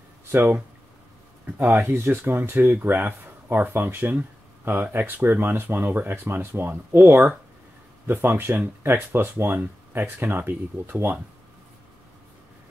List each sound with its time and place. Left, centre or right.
0.3 s speech: right